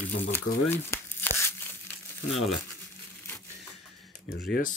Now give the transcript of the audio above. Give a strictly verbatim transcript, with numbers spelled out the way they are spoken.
Bąbelkowej. No ale już jest.